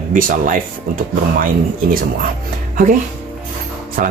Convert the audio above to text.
Bisa live untuk bermain ini semua. Oke. Salam.